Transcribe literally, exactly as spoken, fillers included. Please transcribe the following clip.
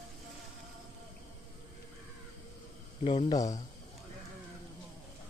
വല്ലതും ഉണ്ടാ?